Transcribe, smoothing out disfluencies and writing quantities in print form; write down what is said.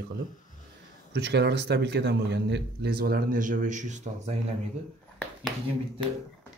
Qilib. Ruchkalari стабилка dan bo'lgan, лезвия lari нержавеющий сталь, zanglamaydi. Keyin bitta.